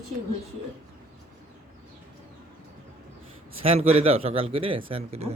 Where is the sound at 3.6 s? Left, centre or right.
Right.